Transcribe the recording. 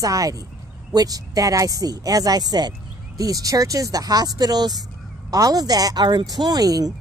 Society, which that I see. As I said, these churches, the hospitals, all of that are employing.